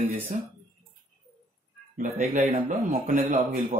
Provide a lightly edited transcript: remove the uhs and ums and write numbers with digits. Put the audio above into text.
చేసి ఇలా పైకి లాగినప్పుడు మొక్క అనేది లోపలికి వెళ్ళిపోతుంది.